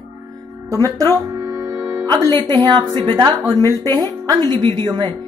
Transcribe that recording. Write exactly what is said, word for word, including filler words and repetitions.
तो मित्रों, अब लेते हैं आपसे विदा और मिलते हैं अगली वीडियो में।